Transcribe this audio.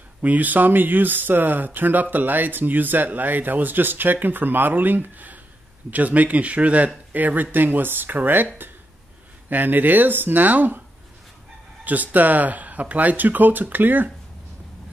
When you saw me turned off the lights and used that light, I was just checking for modeling, just making sure that everything was correct. And it is now. Just apply two coats of clear.